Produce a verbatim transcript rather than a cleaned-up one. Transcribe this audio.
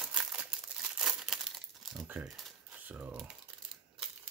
Okay, so.